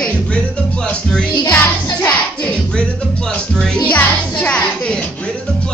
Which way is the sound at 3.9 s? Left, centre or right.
Left.